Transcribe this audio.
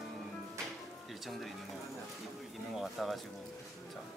일정들이 있는 것 같아가지고.